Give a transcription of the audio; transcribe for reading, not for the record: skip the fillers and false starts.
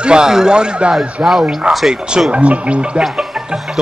If you wan die, ṣá o, Tape 2. you go die.